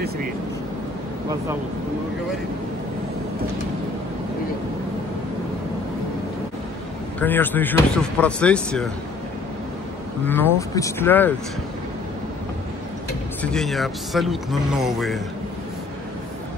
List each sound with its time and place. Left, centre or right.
7.2 s speech: centre
10.2 s speech: centre
13.4 s speech: centre